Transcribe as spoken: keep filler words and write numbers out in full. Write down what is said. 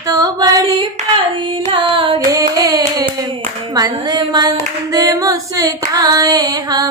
तो बड़ी प्यारी लागे, मंद मंद मुस्काए हम।